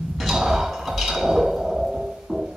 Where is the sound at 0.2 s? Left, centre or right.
Centre.